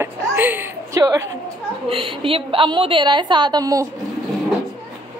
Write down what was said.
छोड़, ये अम्मू दे रहा है साथ, अम्मू।